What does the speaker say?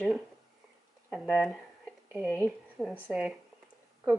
And then A, I'm going to say go.